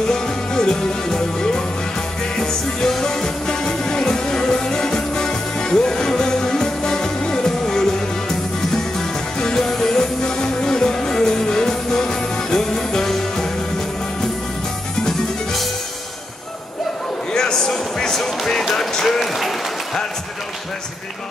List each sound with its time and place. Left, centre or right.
0.0 s music: centre
15.0 s music: centre
17.3 s music: centre